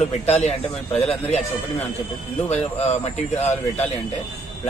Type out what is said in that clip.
పెట్టాలి అంటే మేము ప్రజలందరికీ యాక్చువల్ ఒకటి మేము చెప్పేది, ఎందుకు మట్టి విగ్రహాలు పెట్టాలి అంటే.